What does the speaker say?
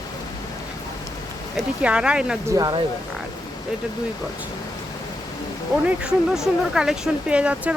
এটা কি আড়াই না দুই? জি, আড়াই গজ। আর এটা 2 গজ। অনেক সুন্দর সুন্দর কালেকশন পেয়ে যাচ্ছেন।